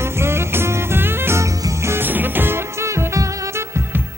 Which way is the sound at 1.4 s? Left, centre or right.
Right.